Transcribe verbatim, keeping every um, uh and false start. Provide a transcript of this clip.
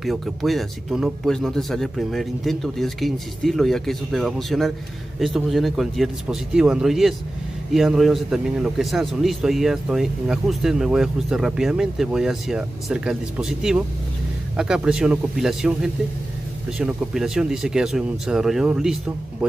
Que pueda. Si tú no, pues no te sale el primer intento, tienes que insistirlo, ya que eso te va a funcionar. Esto funciona en cualquier dispositivo, Android diez y Android once también en lo que es Samsung. Listo, ahí ya estoy en ajustes, me voy a ajustes rápidamente, voy hacia cerca del dispositivo. Acá presiono compilación, gente, presiono compilación, dice que ya soy un desarrollador, listo. Voy